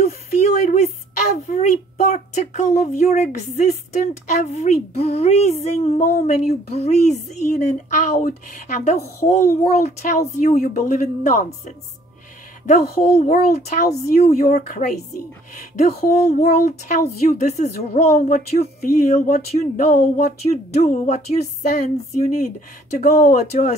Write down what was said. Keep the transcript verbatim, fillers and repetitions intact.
You feel it with every particle of your existence, every breathing moment you breathe in and out, and the whole world tells you you believe in nonsense. The whole world tells you you're crazy. The whole world tells you this is wrong, what you feel, what you know, what you do, what you sense. You need to go to a